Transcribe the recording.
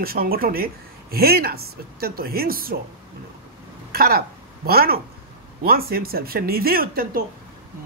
সংগঠনে, হেইনাস অত্যন্ত হিংস্র, খারাপ, ভয়ানক, ওয়ান্স হিমসেলফ সে নিজেই অত্যন্ত।